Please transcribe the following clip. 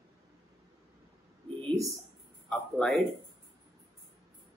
Is applied.